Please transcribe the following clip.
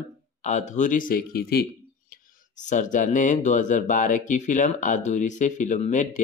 अधूरी से की थी। सरजा ने 2012 की फिल्म अधूरी से फिल्म में।